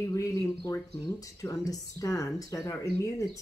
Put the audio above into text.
Really important to understand that our immunity